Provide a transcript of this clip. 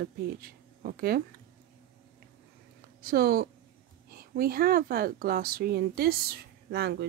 Page. Okay, so we have a glossary in this language.